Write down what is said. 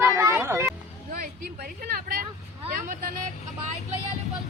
જો ટીમ ભરી છે ને આપણે, એમાં તને બાઈક લઈ આલ્યું.